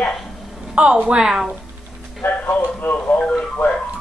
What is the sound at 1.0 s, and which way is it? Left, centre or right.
Speech, centre.